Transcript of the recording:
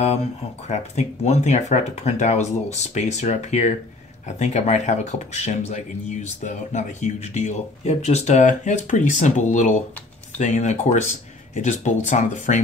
Oh crap, I think one thing I forgot to print out was a little spacer up here. I think I might have a couple shims I can use though, not a huge deal. Yep, just yeah, it's a pretty simple little thing, and then of course it just bolts onto the frame.